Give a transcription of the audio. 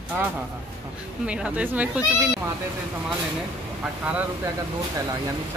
हाँ। मेरा तो इसमें कुछ भी नहीं। हम आते थे सामान लेने, 18 रुपया का 2 थैला, यानी।